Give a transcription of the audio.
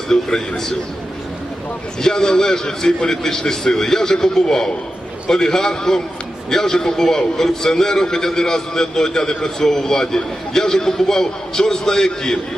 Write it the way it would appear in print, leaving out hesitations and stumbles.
Для українців. Я належу цій політичній силі. Я вже побував олігархом, я вже побував корупціонером, хоча ні разу ні одного дня не працював у владі. Я вже побував чорт знає ким.